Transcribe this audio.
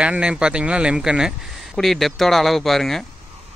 Brand name பார்த்தீங்கன்னா லெம்கன்னு. கூடிய டெப்த்தோட அளவு பாருங்கள்.